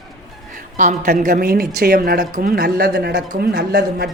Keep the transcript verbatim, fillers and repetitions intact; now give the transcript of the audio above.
ஆம் தங்கமே, நிச்சயம் நடக்கும். நல்லது நடக்கும். நல்லது மட்டும்.